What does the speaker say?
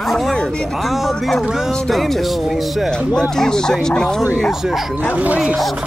I'll be around famously said that he was a non-musician at least.